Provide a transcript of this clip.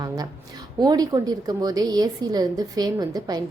ஓடிக்கொண்டிருக்கும் போதே ஏசியிலேருந்து ஃபேன் வந்து பயன்படுத்த.